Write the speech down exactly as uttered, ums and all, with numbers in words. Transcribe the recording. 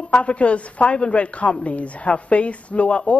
Africa's five hundred companies have faced lower